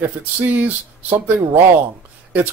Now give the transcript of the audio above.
If it sees something wrong, it's